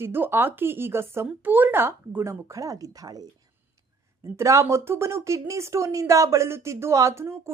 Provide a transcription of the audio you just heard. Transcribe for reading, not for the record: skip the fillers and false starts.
ಆಕೆ ಈಗ ಸಂಪೂರ್ಣ ಗುಣಮುಖಳಾಗಿದ್ದಾಳೆ. ನಂತರ ಮತ್ತೊಬ್ಬನು ಕಿಡ್ನಿ ಸ್ಟೋನ್ನಿಂದ ಬಳಲುತ್ತಿದ್ದು ಆತನೂ ಕೂಡ.